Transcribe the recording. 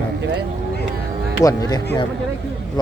อ้วนอยู่เด้นะครับ